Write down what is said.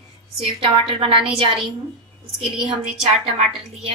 Save टमाटर बनाने जा रही हूँ। उसके लिए हमने 4 टमाटर लिए।